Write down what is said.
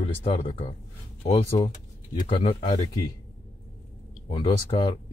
Will start the car. Also, you cannot add a key on those car.